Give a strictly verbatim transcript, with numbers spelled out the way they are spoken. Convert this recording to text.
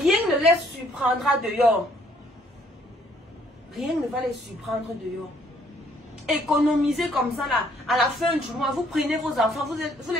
Rien ne les surprendra dehors. Rien ne va les surprendre dehors. Économisez comme ça là. À la fin du mois, vous prenez vos enfants, vous, vous les